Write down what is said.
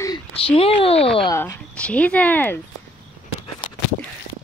Chill. Jesus.